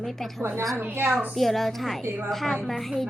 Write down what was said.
ไม่ไปทะเล ขวดน้ำของแก้ว เดี๋ยวเราถ่ายภาพมาให้